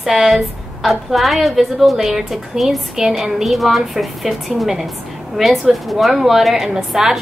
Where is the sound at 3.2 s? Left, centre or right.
Centre.